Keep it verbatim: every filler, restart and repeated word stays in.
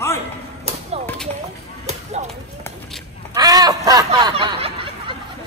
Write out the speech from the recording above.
À.